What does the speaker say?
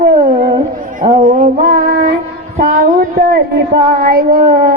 अव माय खाऊन तरी पाय.